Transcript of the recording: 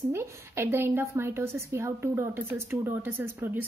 At the end of mitosis we have two daughter cells, two daughter cells produce.